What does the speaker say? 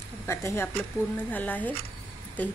आता हे आपलं पूर्ण झालं आहे. आता.